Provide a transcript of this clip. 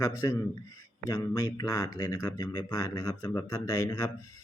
ครับซึ่งยังไม่พลาดเลยนะครับ ยังไม่พลาดนะครับสำหรับท่านใดนะครับ